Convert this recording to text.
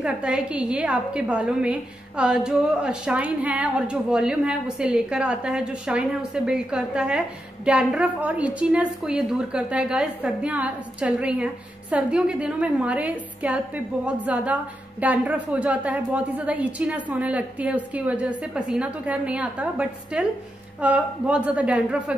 करता है कि ये आपके बालों में जो शाइन है और जो वॉल्यूम है उसे लेकर आता है, जो शाइन है उसे बिल्ड करता है, डैंड्रफ और इचीनेस को ये दूर करता है। गाइस सर्दियां चल रही हैं, सर्दियों के दिनों में हमारे स्कैल्प पे बहुत ज़्यादा डैंड्रफ हो जाता है, बहुत ही ज़्यादा इचीनेस होने लगती है, उसकी वजह से पसीना तो खैर नहीं आता बट स्टिल बहुत ज़्यादा डैंड्रफ।